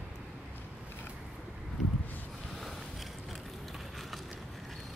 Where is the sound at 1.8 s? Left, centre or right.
Centre.